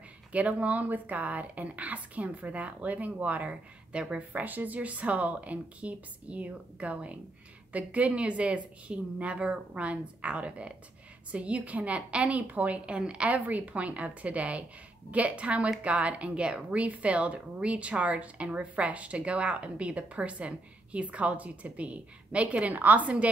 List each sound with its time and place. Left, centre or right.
0.3 s speech: right
4.3 s a woman's voice: right